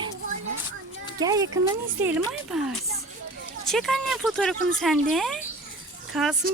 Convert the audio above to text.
Gel yakından izleyelim Aybars. Çek annem fotoğrafını sen de. Kalsın.